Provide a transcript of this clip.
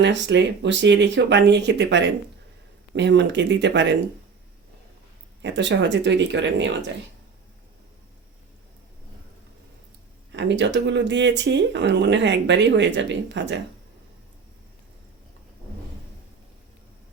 আসলে বসিয়ে রেখেও বানিয়ে খেতে পারেন, মেহমানকে দিতে পারেন। এত সহজে তৈরি করে নেওয়া যায়। আমি যতগুলো দিয়েছি আমার মনে হয় একবারই হয়ে যাবে ভাজা।